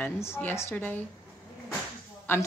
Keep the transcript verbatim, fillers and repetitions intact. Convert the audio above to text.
Yesterday. I'm